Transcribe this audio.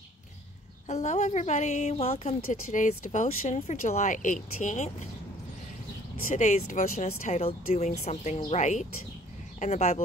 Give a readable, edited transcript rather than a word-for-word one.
Hello, everybody. Welcome to today's devotion for July 18th. Today's devotion is titled Doing Something Right, and the Bible